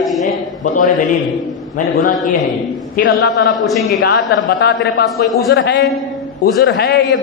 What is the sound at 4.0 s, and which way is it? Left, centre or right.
A man's voice, left.